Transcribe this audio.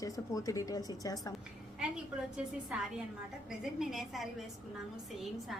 చేసి పూర్తి డీటెయిల్స్ ఇచ్చేస్తాం. అండ్ ఇప్పుడు వచ్చేసి శారీ అనమాట. ప్రెసెంట్ నేను ఏ శారీ వేసుకున్నాను సేమ్ శారీ.